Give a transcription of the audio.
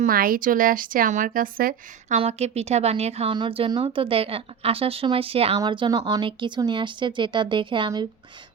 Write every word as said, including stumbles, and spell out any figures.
মাই চলে আসছে আমার কাছে আমাকে পিঠা বানিয়ে খাওয়ানোর জন্য। তো আসার সময় সে আমার জন্য অনেক কিছু নিয়ে আসছে, যেটা দেখে আমি।